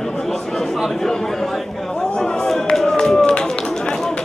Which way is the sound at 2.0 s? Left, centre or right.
Left.